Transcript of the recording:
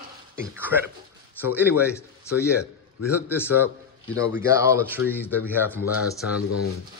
Incredible. So anyways, so yeah, we hooked this up. You know, we got all the trees that we had from last time. We're gonna